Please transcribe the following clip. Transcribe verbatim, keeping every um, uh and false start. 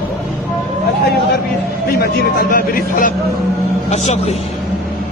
الحي الغربي لمدينة الباب بريف حلب الشرقي.